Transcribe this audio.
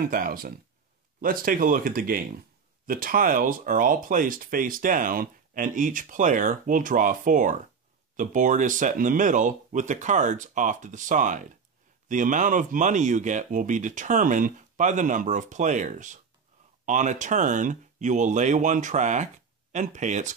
10,000. Let's take a look at the game. The tiles are all placed face down and each player will draw 4. The board is set in the middle with the cards off to the side. The amount of money you get will be determined by the number of players. On a turn, you will lay one track and pay its